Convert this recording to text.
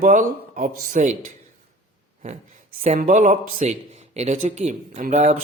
Of set. হ্যাঁ, symbol of set, এটা হচ্ছে কি আমরা।